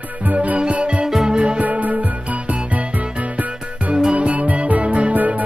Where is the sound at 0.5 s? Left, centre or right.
Right.